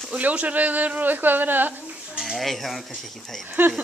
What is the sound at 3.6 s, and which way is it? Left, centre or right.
Speech, right.